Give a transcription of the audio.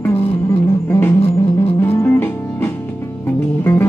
(no speech)